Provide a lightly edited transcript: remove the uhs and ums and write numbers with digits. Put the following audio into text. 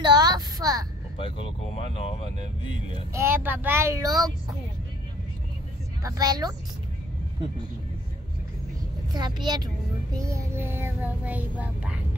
Nova. O pai colocou uma nova, né, filha? É, papai é louco. Papai é louco. Sabia tudo, mamãe e papai.